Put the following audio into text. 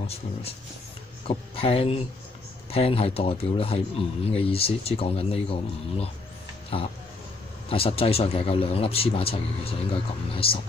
Phosphorus 個 pen 係代表咧係五嘅意思，即係講緊呢個五咯嚇。但係實際上其實佢兩粒黐埋一齊嘅，其實應該係咁嘅，係10。